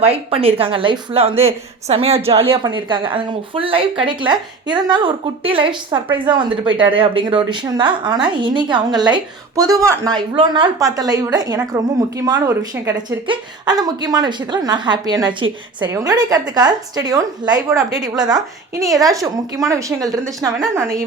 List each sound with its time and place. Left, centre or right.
0.0 s a woman's voice: right